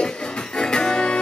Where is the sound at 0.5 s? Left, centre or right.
Centre.